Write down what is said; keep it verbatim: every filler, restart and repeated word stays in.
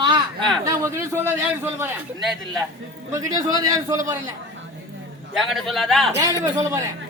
ஆ. நான் உங்ககிட்ட சொல்லாத யாருக்கு சொல்ல போறேன்? என்ன இது இல்ல? உங்ககிட்ட சொல்லாத யாருக்கு சொல்ல போறேன்? என்கிட்ட சொல்லாதா? யாருக்கு போய் சொல்ல போறேன்?